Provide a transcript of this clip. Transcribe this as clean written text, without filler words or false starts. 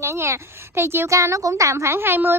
Cả nhà. Thì chiều cao nó cũng tầm khoảng 20.